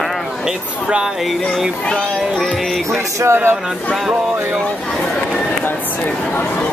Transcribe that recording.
It's Friday, Friday. Please shut up, on Friday. Royal. That's sick.